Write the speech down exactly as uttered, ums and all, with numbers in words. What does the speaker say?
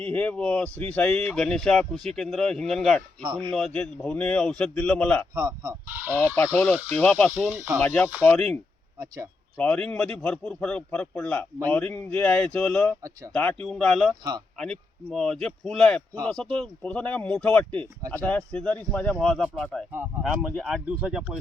हे व- श्री साई गणेशा कृषी केंद्र हिंगणघाट इथून जे भाऊने औषध दिलं मला, हा हा अ, पाठवलं, तेव्हापासून हा. माझ्या फ्लॉरिंग अच्छा फ्लॉरिंग मध्ये भरपूर फरक फरक पडला. फ्लॉरिंग जे आहे याच्यावालं अच्छा दाट येऊन राहिलं हा. आणि म, जे फुल आहे, फुल हा. असं तो थोडस नाही का मोठं वाटते. आता ह्या शेजारीच माझ्या भावाचा प्लॉट आहे. हा हा ह्या म्हणजे आठ दिवसाच्या पहिले.